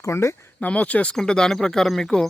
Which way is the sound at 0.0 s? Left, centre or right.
Left.